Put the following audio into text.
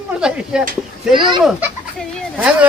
Buradaymış ya. Seviyor mu? Seviyorum. Hem.